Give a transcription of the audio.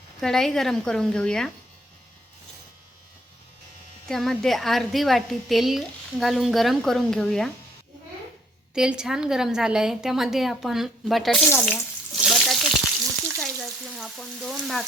कढाई गरम करून घेऊया. त्यामध्ये अर्धी वाटी तेल घालून गरम करून घेऊया. तेल छान गरम झालं आहे, त्यामध्ये आपण बटाटे घालूया. बटाटे मोठी साईज असल्यामुळे आपण दोन भाग.